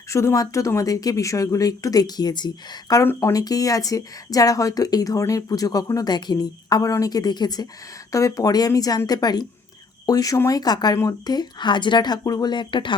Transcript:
শুধুমাত্র তোমাদেরকে বিষয়গুলো একটু দেখিয়েছি, কারণ অনেকেই আছে যারা হয়তো এই ধরনের পুজো কখনো দেখেনি, আবার অনেকে দেখেছে। তবে পরে আমি জানতে পারি ওই সময় কাকার মধ্যে হাজরা ঠাকুর বলে একটা ঠাকুর।